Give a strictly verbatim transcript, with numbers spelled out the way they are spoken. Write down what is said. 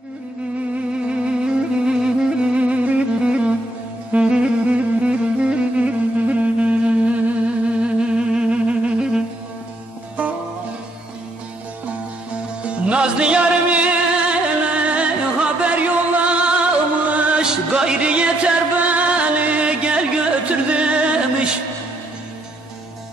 Nazlı yarım ile haber yollamış, gayri yeter beni gel götür demiş.